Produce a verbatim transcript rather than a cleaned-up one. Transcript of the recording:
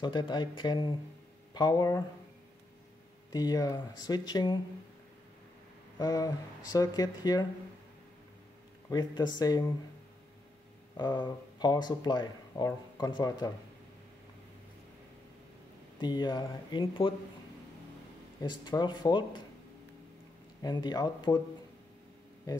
So that I can power the uh, switching uh, circuit here with the same uh, power supply or converter. The uh, input is twelve volt and the output is